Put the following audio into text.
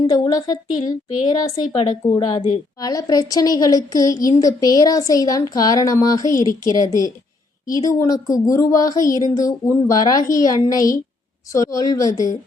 இந்த உலகத்தில் பேராசைப்படக்கூடாது. பல பிரச்சனைகளுக்கு இந்த பேராசைதான் காரணமாக இருக்கிறது. இது உனக்கு குருவாக இருந்து உன் வராகி அன்னை சொல்வது.